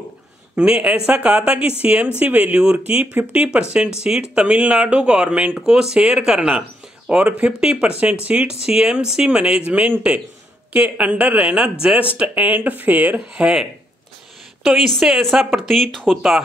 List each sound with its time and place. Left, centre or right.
0.6 s speech: centre
5.7 s speech: centre
7.1 s speech: right
7.9 s speech: right
8.5 s speech: centre; by 13.2 s right
13.3 s speech: centre
14.7 s a woman's voice: centre